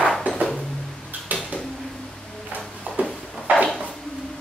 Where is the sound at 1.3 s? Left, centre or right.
Right.